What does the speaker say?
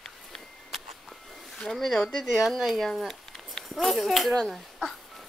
ダメだ、お手でやんないやんない。それ映らない。